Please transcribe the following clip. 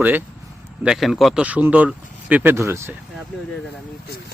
দেখেন কত সুন্দর পেঁপে ধরেছে।